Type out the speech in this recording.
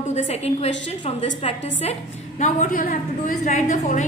To the second question from this practice set. Now what you all have to do is write the following.